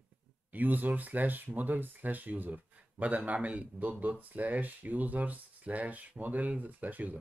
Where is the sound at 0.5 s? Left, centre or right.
Right.